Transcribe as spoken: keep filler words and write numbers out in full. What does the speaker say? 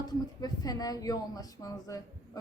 Matematik ve fene yoğunlaşmanızı.